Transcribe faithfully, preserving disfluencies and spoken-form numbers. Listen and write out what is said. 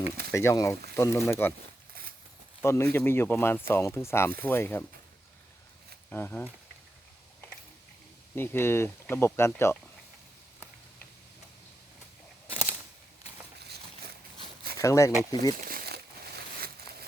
ไปย่องเอาต้นต้นไปก่อน ต้นนึงจะมีอยู่ประมาณสองถึงสามถ้วยครับ อ่าฮะ นี่คือระบบการเจาะ ครั้งแรกในชีวิต